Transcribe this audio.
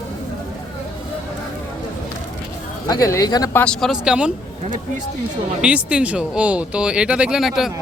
Uncle, এইখানে pass খরচ কেমন? পিস 300। পিস 300। ও, তো এটা দেখলেন একটা।